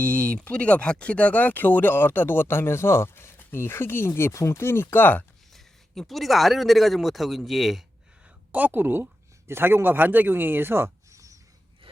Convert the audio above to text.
이 뿌리가 박히다가 겨울에 얼었다 녹았다 하면서 이 흙이 이제 붕 뜨니까 이 뿌리가 아래로 내려가지 못하고 이제 거꾸로 작용과 반작용에 의해서.